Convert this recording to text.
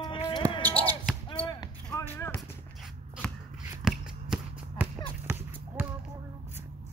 Oh, yeah. Corner, corner.